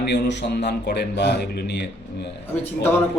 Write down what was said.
নিয়ে অনুসন্ধান করেন বা এগুলো নিয়ে আমি চিন্তা ভাবনা।